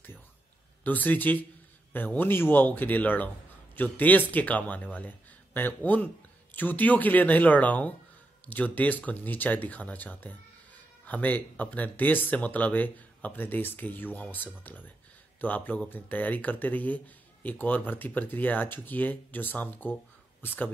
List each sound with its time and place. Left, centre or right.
0.8 s speech: left